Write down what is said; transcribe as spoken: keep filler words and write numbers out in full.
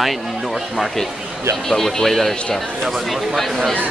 Giant North Market, Yeah. but with way better stuff. Yeah, but North Market has.